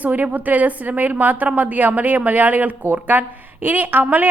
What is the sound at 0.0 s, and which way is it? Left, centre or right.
Speech, right.